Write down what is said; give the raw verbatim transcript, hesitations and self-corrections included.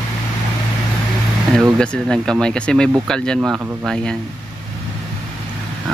Hugas sila ng kamay kasi may bukal dyan mga kababayan.